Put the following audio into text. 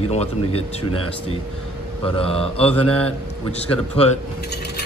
You don't want them to get too nasty. But other than that, we just got to put